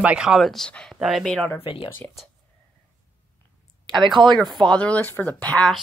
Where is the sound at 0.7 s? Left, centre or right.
Centre.